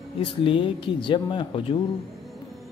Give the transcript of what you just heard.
इसलिए कि जब मैं हुजूर।